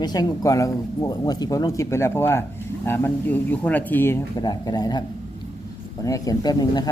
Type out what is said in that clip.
ไม่ใช่งวดก่อนเรางวดที่ผมลงคลิปไปแล้วเพราะว่ามันอยู่คนละทีนะครับกระดาษก็ได้นะครับ ขออนุญาตเขียนแป๊บหนึ่งนะครั